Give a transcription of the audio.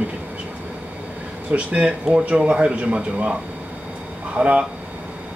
切りにしますね。そして包丁が入る順番というのは、腹。